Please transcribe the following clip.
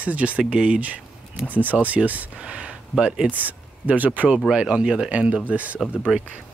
This is just a gauge. It's in Celsius, but there's a probe right on the other end of the brick.